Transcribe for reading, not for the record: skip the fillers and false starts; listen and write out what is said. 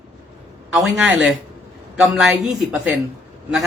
เอาง่ายๆเลย กำไร 20%